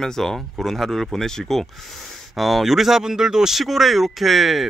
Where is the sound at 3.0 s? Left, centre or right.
Centre.